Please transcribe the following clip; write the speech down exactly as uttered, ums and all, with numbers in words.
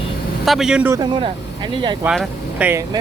ถ้าไปยืนดูทางนู้นอ่ะ อันนี้ใหญ่กว่านะ แต่ไม่